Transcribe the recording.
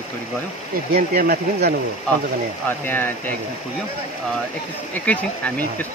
गयौँ। ए, बिहान त्यहाँ माथि पनि जानुभयो पञ्चकन्या? त्यहाँ एकछिन पुग्यौँ, एकैछिन हामी। त्यस।